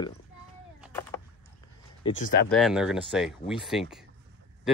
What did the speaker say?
It's just at the end, they're going to say, we think.